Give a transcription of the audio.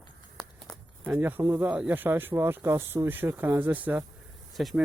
Yəni yaxınlıqda yaşayış var, qaz, su, işıq, kanalizasiya çəkmə.